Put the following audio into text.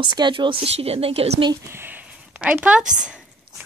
Schedule, so she didn't think it was me. Right, pups?